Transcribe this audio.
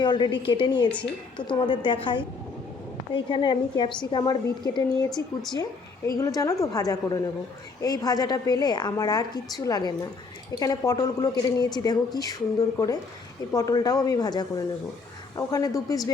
Already কেটে নিয়েছি, তো তোমাদের দেখাই। এইখানে আমি ক্যাপসিকাম আর বিট কেটে নিয়েছি কুচিয়ে, এইগুলো জানো তো ভাজা করে নেব। এই ভাজাটা পেলে আমার আর কিচ্ছু লাগে না। এখানে পটলগুলো কেটে নিয়েছি, দেখো কি সুন্দর করে, এই পটলটাও আমি ভাজা করে নেব। ওখানে দু পিস।